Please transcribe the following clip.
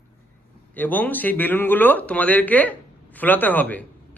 এবং সেই বেলুনগুলো তোমাদেরকে ফোলাতে হবে।